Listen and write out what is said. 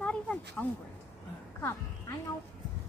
Not even hungry. Come, I know.